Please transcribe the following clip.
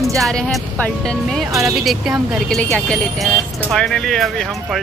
हम जा रहे हैं पलटन में और अभी देखते हैं हम घर के लिए क्या क्या लेते हैं। तो फाइनली अभी हम।